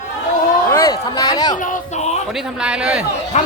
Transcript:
เฮ้ยทำลายแล้ว กิโล2 คนนี้ทำลายเลย ทำ